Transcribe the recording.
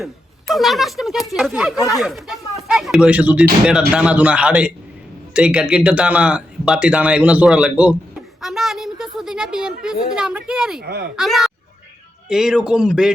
তোলা নষ্ট গেছি। এই বয়সে যদি বেটার দানা দুনা হাড়ে, তো এই গ্যাট গেটটা দানা বাতি দানা এগুলো জোড়া লাগবো। আমরা আনিমকে সুদিনা বিএমপি সুদিনা আমরা কি আরি আমরা। এইরকম।